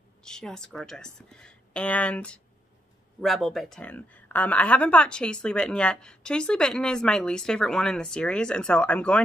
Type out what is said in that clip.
Just gorgeous. And Rebel Bitten. I haven't bought Chastely Bitten yet. Chastely Bitten is my least favorite one in the series, and so I'm going